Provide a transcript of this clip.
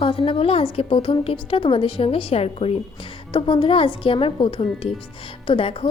কথা না বলে আজকে প্রথম টিপসটা তোমাদের সঙ্গে শেয়ার করি। তো বন্ধুরা, আজকে আমার প্রথম টিপস। তো দেখো,